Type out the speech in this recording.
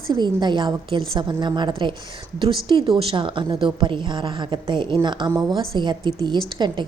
ಸಾಸಿವೆಯಿಂದ ಯಾವ ಕೆಲಸವನ್ನು ಮಾಡಿದ್ರೆ ದೃಷ್ಟಿದೋಷ ಅನ್ನೋದು ಪರಿಹಾರ ಆಗುತ್ತೆ. ಇನ್ನು ಅಮಾವಾಸ್ಯೆಯ ತಿಥಿ ಎಷ್ಟು ಗಂಟೆಗೆ?